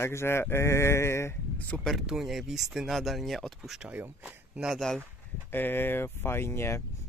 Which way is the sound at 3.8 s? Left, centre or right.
Centre.